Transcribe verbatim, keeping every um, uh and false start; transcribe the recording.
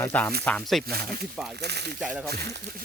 สามสามสิบนะครับ สิบบาทก็ดีใจแล้วครับ